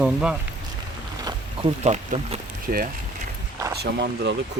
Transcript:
Sonunda kurt taktım şeye. Şamandıralı kurt.